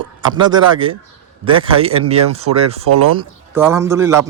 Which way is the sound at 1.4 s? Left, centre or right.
Centre.